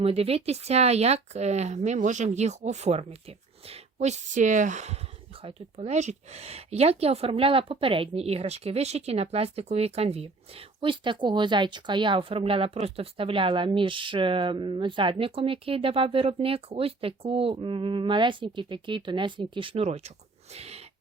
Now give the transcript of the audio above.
Дивитися, як ми можемо їх оформити. Ось, нехай тут полежить, як я оформляла попередні іграшки, вишиті на пластиковій канві. Ось такого зайчика я оформляла, просто вставляла між задником, який давав виробник, ось таку малесенький такий тонесенький шнурочок.